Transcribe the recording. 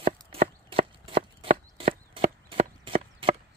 (no speech)